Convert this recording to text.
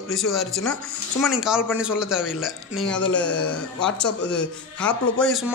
Receive ஆயிடுச்சுன்னா சும்மா நீங்கள் கால் பண்ணி சொல்ல தேவையில்லை. நீங்கள் அதில் வாட்ஸ்அப் இது ஆப்பில் போய் சும்மா.